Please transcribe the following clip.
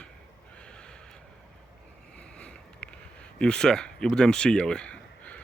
І все, і будемо сіяли.